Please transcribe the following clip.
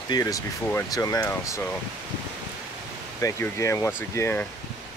Theaters before until now. So thank you again, once again.